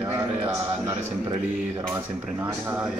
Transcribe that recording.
Area, andare sempre lì, eravamo sempre in area.